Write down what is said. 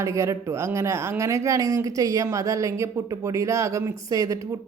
നാളികേരം ഇട്ടു. അങ്ങനെയൊക്കെ വേണമെങ്കിൽ നിങ്ങൾക്ക് ചെയ്യാം. അതല്ലെങ്കിൽ പുട്ടുപൊടിയിലാകെ മിക്സ് ചെയ്തിട്ട്.